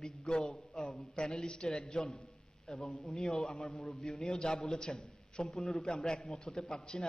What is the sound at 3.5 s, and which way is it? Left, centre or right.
Speech, centre.